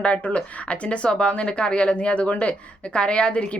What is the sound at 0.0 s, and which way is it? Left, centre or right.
A woman's voice, left.